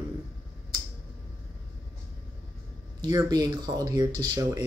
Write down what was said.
You're being called here to show